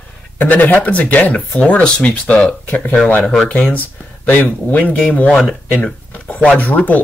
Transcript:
And then it happens again. Florida sweeps the Carolina Hurricanes. They win game 1 in quadruple